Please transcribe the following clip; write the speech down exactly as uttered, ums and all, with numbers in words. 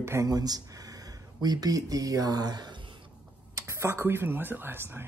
Penguins. We beat the, uh, fuck, who even was it last night?